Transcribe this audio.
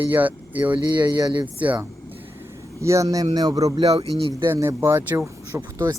І олія ялівця. Я ним не обробляв і ніде не бачив, щоб хтось.